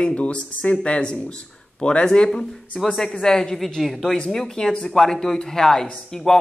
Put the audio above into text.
Dos centésimos. Por exemplo, se você quiser dividir R$ 2.548 igualmente